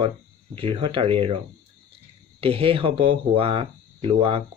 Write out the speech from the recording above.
দৃঢ়তাৰে ৰ। তেহে হ'ব হোৱা লোৱা।